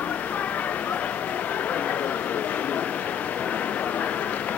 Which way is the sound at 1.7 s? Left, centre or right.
Left.